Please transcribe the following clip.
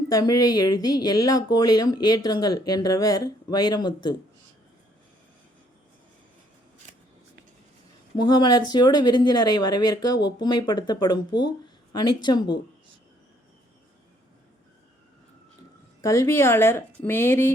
தமிழை எழுதி எல்லா கோளிலும் ஏற்றுங்கள் என்றவர் வைரமுத்து. முகமலர்ச்சியோடு விருந்தினரை வரவேற்க ஒப்புமைப்படுத்தப்படும் பூ அனிச்சம்பூ. கல்வியாளர் மேரி.